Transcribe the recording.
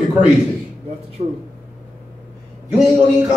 Crazy. That's the truth. You ain't gonna even come.